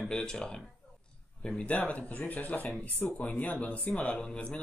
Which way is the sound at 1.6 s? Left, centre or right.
Left.